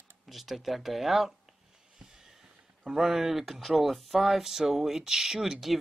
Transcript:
Just take that guy out. I'm running it with Control F5, so it should give